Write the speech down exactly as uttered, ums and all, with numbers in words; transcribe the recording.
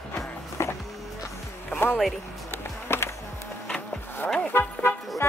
Come on, lady. All right.